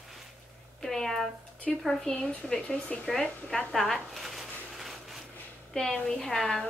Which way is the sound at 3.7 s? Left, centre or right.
Centre.